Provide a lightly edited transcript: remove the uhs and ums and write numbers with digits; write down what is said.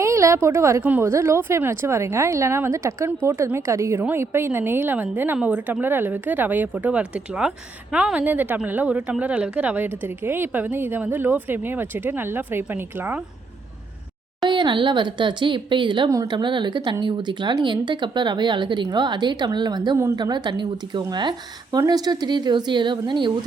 நெய்யில் போட்டு வறுக்கும்போது லோ ஃப்ளேமில் வச்சு வறுங்க, இல்லைனா வந்து டக்குன்னு போட்டதுமே கருகிரும். இப்போ இந்த நெய்யில் வந்து நம்ம ஒரு டம்ளர் அளவுக்கு ரவையை போட்டு வறுத்துக்கலாம். நான் வந்து இந்த டம்ளரில் ஒரு டம்ளர் அளவுக்கு ரவை எடுத்திருக்கேன். இப்போ வந்து இதை வந்து லோ ஃப்ளேம்லேயே வச்சுட்டு நல்லா ஃப்ரை பண்ணிக்கலாம். ரவையை நல்லா வறுத்தாச்சு. இப்போ இதில் 3 டம்ளர் அளவுக்கு தண்ணி ஊற்றிக்கலாம். நீங்கள் எந்த கப்பில் ரவையை அழுகுறீங்களோ அதே டம்ளரில் வந்து 3 டம்ளர் தண்ணி ஊற்றிக்கோங்க. 1:3 ரேஷியோவில் வந்து நீங்கள் ஊற்றி.